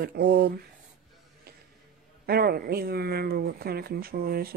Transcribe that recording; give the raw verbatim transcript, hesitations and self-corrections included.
An old, I don't even remember what kind of controller this is.